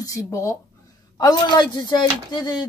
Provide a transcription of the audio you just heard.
Bot. I would like to say this is.